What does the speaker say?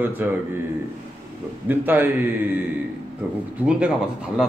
저기 민따이 그 두 군데 가봐서 달라.